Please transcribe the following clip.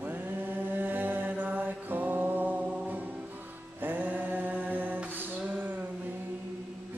When I call, answer me.